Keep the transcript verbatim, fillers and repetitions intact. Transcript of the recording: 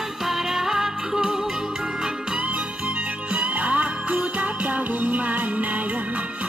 Padaku. Aku tak tahu mana yang.